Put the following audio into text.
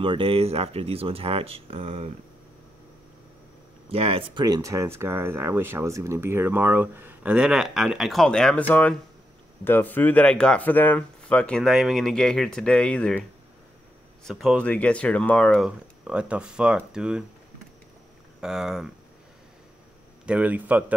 More days after these ones hatch. Yeah, it's pretty intense, guys. I wish I was even gonna be here tomorrow. And then I called Amazon. The food that I got for them, fucking not even gonna get here today either. Supposedly it gets here tomorrow. What the fuck, dude? They really fucked up.